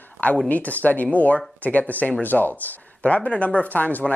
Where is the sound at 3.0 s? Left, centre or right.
Left.